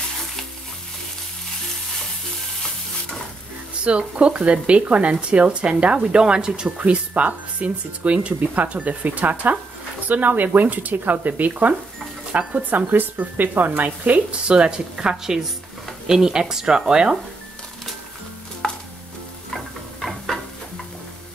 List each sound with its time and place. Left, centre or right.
3.8 s speech: right
6.8 s speech: right
14.5 s speech: centre
18.6 s chopping: centre
19.5 s a sound: centre